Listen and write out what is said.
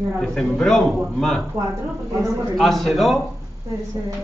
Dicen bromo más H2.